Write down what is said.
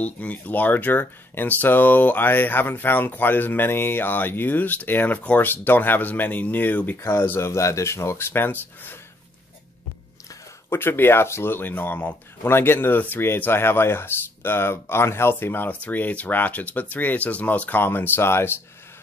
larger, and so I haven't found quite as many used, and of course don't have as many new because of that additional expense, which would be absolutely normal. When I get into the 3/8, I have a unhealthy amount of 3/8 ratchets, but 3/8 is the most common size.